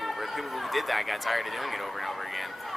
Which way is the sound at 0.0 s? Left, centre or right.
Centre.